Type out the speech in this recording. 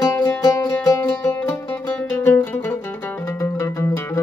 (no speech)